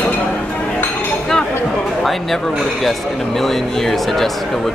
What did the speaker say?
I never would have guessed in a million years that Jessica would